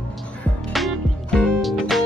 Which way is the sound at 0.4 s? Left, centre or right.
Centre.